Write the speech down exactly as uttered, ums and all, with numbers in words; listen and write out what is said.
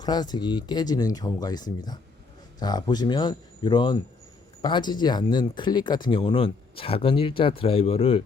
플라스틱이 깨지는 경우가 있습니다. 자, 보시면 이런 빠지지 않는 클립 같은 경우는 작은 일자 드라이버를